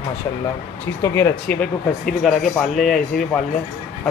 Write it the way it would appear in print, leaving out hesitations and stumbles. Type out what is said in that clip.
माशाल्लाह चीज़ तो खैर अच्छी है भाई, कोई खस्सी भी करा के पाल ले या ऐसे भी पाल ले।